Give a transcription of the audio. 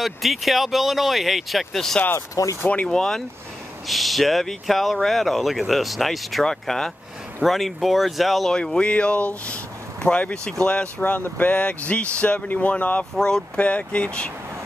DeKalb, Illinois. Hey, check this out. 2021 Chevy Colorado. Look at this. Nice truck, huh? Running boards, alloy wheels, privacy glass around the back, Z71 off-road package.